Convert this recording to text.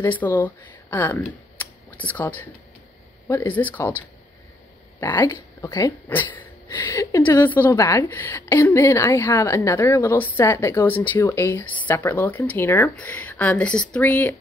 This little, what's this called? What is this called? Bag? Okay. Into this little bag. And then I have another little set that goes into a separate little container. This is 3.